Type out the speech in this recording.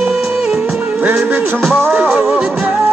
Maybe tomorrow.